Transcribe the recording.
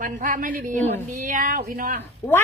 วันพระไม่ได้มีหนเดียวพี่น้อง